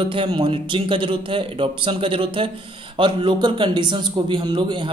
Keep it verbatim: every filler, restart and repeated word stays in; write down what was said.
है, मॉनिटरिंग का जरूरत है, एडॉप्शन का जरूरत है और लोकल कंडीशंस को भी हम लोग यहाँ।